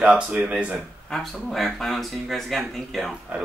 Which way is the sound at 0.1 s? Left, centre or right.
Right.